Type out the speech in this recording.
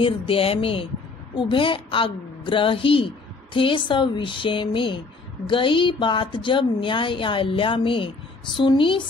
निर्दय में, उभय आग्रही थे सब विषय में। गई बात जब न्यायालय में, सुनी।